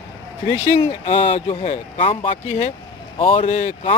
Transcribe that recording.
Finishing जो है काम बाकी है और काम।